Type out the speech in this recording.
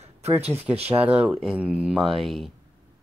For Artistic Shadow in my.